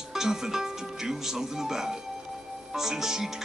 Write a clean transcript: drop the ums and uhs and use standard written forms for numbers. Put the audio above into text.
Tough enough to do something about it. Since she'd